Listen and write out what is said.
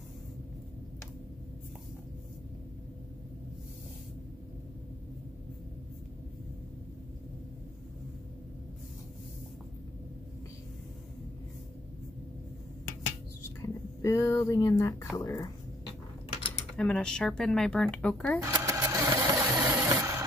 Just kind of building in that color. I'm going to sharpen my burnt ochre.